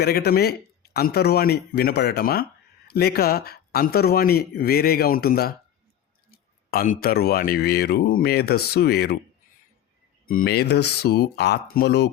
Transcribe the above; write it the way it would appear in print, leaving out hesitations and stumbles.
పెరగటమే అంతర్వాణి వినపడటమా, లేక అంతర్వాణి వేరేగా ఉంటుందా? అంతర్వాణి వేరు, మేధస్సు వేరు. మేధస్సు ఆత్మలో.